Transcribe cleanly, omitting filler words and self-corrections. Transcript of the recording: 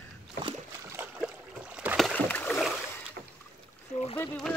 So baby, where